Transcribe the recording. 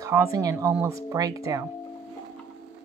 Causing an almost breakdown.